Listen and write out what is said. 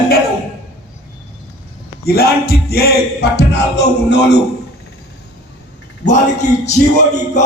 London ఇలాంటి పట్టణాల్లో ఉన్నోళ్ళు వాళ్ళకి జీవోడి.